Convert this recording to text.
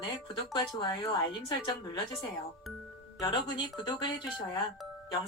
구독과 좋아요, 알림 설정 눌러주세요. 여러분이 구독을 해주셔야.